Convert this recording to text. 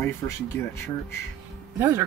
Wafers you get at church. Those are